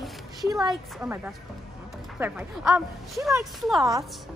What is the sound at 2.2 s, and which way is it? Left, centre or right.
Speech, centre.